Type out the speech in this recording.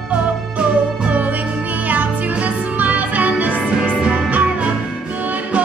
Oh, oh, pulling me out to the smiles and the streets that I love. Good.